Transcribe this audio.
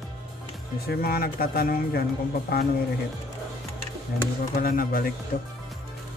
Kasi yung mga nagtatanong dyan kung paano i-reheat. Yan, di pa pala nabalik to.